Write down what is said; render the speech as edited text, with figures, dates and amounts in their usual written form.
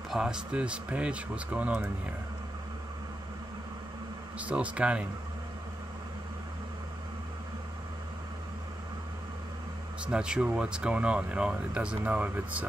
Past this page, what's going on in here? Still scanning. It's not sure what's going on, you know. It doesn't know if it's